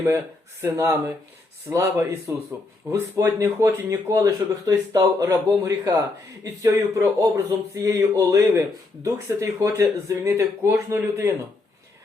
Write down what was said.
Синами. Слава Ісусу! Господь не хоче ніколи, щоб хтось став рабом гріха. І цією прообразом цієї оливи Дух Святий хоче звільнити кожну людину.